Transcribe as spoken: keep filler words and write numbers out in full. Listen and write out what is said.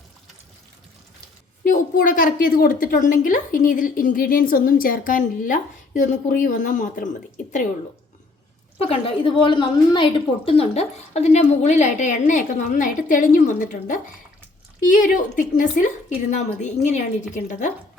ഇനി ഉപ്പൂടെ കറക്റ്റ് ചെയ്ത് കൊടുത്തിട്ടുണ്ടെങ്കിൽ ഇനി ഇതിൽ ഇൻഗ്രീഡിയൻസ് ഒന്നും ചേർക്കാനില്ല. ഇതൊന്ന് കുറുകി വന്നാൽ മാത്രം മതി, ഇത്രയേ ഉള്ളൂ. ഇപ്പോൾ കണ്ടോ, ഇതുപോലെ നന്നായിട്ട് പൊട്ടുന്നുണ്ട്. അതിന്റെ മുകളിലായിട്ട് എണ്ണയൊക്കെ നന്നായിട്ട് തെളിഞ്ഞും വന്നിട്ടുണ്ട്. ഈ ഒരു തിക്നെസ്സിൽ ഇരുന്നാൽ മതി. ഇങ്ങനെയാണ് ഇരിക്കേണ്ടത്.